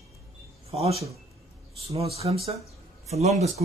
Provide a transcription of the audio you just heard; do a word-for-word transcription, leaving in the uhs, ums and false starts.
في عشرة أس ناقص خمسة في ال lambda square.